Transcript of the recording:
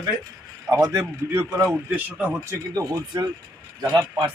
আমাদের ভিডিও করার উদ্দেশ্যটা হচ্ছে কিন্তু হোলসেল যারা।